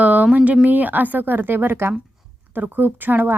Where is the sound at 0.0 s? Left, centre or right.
Right.